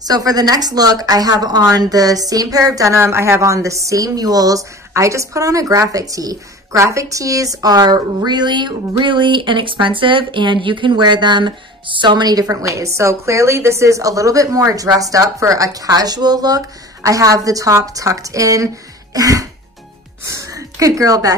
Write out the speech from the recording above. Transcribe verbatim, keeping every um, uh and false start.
So for the next look, I have on the same pair of denim. I have on the same mules. I just put on a graphic tee. Graphic tees are really, really inexpensive and you can wear them so many different ways. So clearly this is a little bit more dressed up for a casual look. I have the top tucked in. Good girl, Beck.